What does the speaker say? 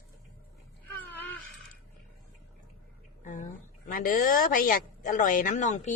เอามาเด้อ ใผอยากอร่อยนำน้องพี